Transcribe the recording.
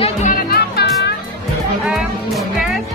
Jualan apa?